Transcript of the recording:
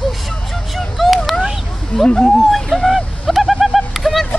Go, shoot, shoot, shoot, go, hurry! Go, boy, come on! Up, up, up, up, up. Come on, come